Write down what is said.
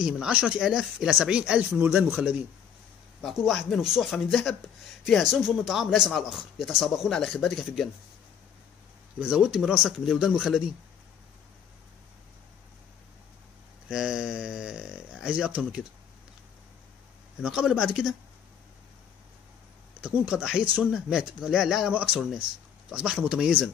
من 10,000 إلى 70,000 من ولدان مخلدين، مع كل واحد منهم صحفة من ذهب فيها صنف من طعام ليس مع الآخر، يتسابقون على خدمتك في الجنة. يبقى زودت من راسك من الولدان المخلدين. عايز إيه أكتر من كده؟ المقام اللي بعد كده تكون قد أحييت سنة ماتت لا يعلم أكثر الناس، فأصبحت متميزا.